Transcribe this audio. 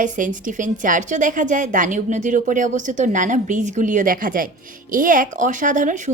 Saint Stephen চার্চও দেখা যায়, Danube নদীর ওপরে অবস্থিত নানা ব্রিজগুলিও দেখা যায়। এ এক অসাধারণ।